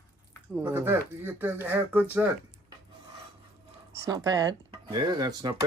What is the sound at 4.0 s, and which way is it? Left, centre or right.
Speech, centre.